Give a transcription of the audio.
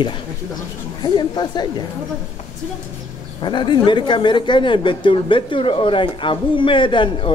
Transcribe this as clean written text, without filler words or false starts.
Hanya empat saja. Padahal mereka-mereka ini betul-betul orang Abume dan